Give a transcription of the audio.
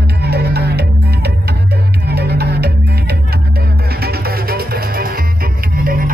(no speech)